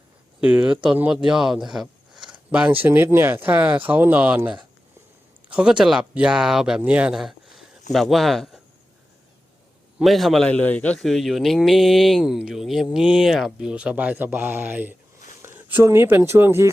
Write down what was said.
หรือต้นมดยอบนะครับ บางชนิดเนี่ยถ้าเขานอนน่ะ เขาก็จะหลับยาวแบบเนี้ยนะ แบบว่า ไม่ทำอะไรเลยก็คืออยู่นิ่งๆ อยู่เงียบๆ อยู่สบายๆ ช่วงนี้เป็นช่วงที่